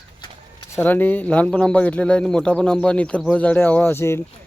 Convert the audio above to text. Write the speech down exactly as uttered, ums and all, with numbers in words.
सरांनी लहान पण आंबा घेतलेला आहे आणि मोठा पण आंबा आणि इतर फळझाडे, आवळा असेल.